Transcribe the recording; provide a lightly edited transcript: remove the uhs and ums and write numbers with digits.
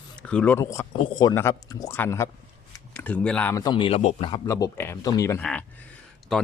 คือรถทุกคนนะครับทุกคันครับ ถึงเวลามันต้องมีระบบนะครับ ระบบแอร์มันต้องมีปัญหา ตอน